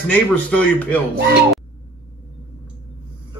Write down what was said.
neighbor stole your pills.